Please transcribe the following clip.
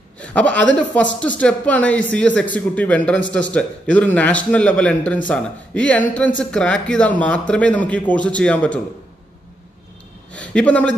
അപ്പോൾ അതിന്റെ ഫസ്റ്റ് സ്റ്റെപ്പാണ് ഈ CS executive entrance test. ഇതൊരു national level entrance ആണ്. ഈ എൻട്രൻസ് ക്രാക്ക് ചെയ്താൽ മാത്രമേ നമുക്ക് ഈ കോഴ്സ് ചെയ്യാൻ പറ്റുള്ളൂ. ഇപ്പം നമ്മൾ